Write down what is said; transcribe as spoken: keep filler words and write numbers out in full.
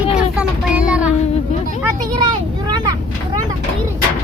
ಎಲ್ಲಾರ. ತೆಗೀರ ಇವ್ರಂಡ ಇವ್ರಂಡ ತೆಗೀರಿ.